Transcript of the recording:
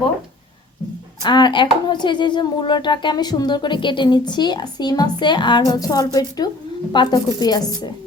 আর এখন হচ্ছে যে মূলোটাকে আমি সুন্দর করে কেটে নিচ্ছি, সিম আছে আর হচ্ছে অল্প একটু পাতাকপি আছে।